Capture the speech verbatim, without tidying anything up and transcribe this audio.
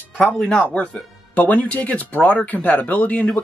Probably not worth it. But when you take its broader compatibility into